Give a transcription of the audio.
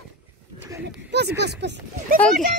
Pause, pause, pause. Okay.